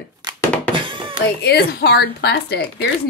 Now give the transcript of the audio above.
Like, it is hard plastic. There's